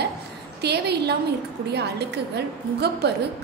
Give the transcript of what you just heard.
தேவையில்லாமல் இருக்கக்கூடிய அழுக்குகள், முகப்பரு.